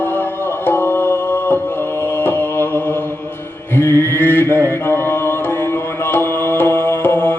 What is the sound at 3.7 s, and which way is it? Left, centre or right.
Mantra, left.